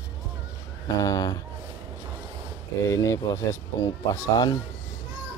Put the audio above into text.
Nah, oke, ini proses pengupasan.